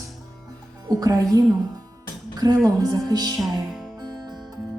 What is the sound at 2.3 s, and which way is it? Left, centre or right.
Music, right.